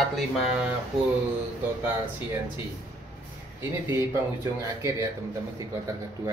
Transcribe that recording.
45 full total CNC. Ini di penghujung akhir ya teman-teman, di kloter kedua.